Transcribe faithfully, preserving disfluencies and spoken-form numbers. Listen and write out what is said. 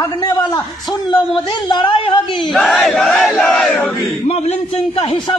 भागने वाला, सुन लो मोदी, लड़ाई होगी, लड़ाई लड़ाई लड़ाई होगी। मॉब लिंचिंग का हिसाब।